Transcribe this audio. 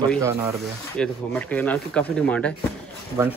मटका अनार भैया। ये देखो मटके अनार की काफ़ी डिमांड है।